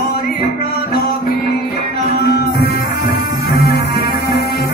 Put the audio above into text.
କରି ପ୍ରଦକ୍ଷିଣା।